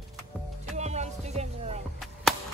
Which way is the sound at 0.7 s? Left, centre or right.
Right.